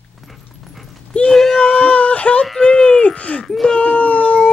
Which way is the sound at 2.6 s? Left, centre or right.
Left.